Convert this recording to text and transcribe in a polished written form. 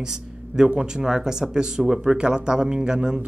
de eu continuar com essa pessoa, porque ela estava me enganando.